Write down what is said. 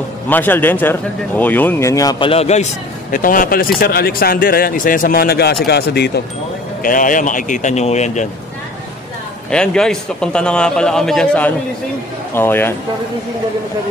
Marshall din, sir? Oh, yun. Yan nga pala, guys. Ito nga pala si Sir Alexander. Ayan, isa yan sa mga nag-aasikaso dito. Kaya makikita nyo yan dyan. Ayan, guys. Papunta na nga pala kami dyan sa ano. Oh, ayan.